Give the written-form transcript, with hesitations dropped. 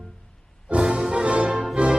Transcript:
(no speech)